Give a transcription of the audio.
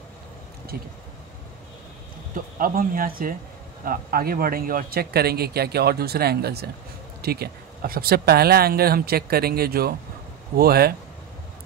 ठीक है, तो अब हम यहाँ से आगे बढ़ेंगे और चेक करेंगे क्या क्या और दूसरे एंगल्स हैं। ठीक है, अब सबसे पहला एंगल हम चेक करेंगे जो वो है।